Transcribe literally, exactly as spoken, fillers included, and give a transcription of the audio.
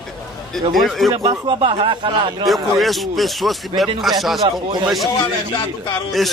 Eu vou esculhambar sua barraca, ladrão. Eu conheço pessoas que bebem cachaça, como esse aqui. Esse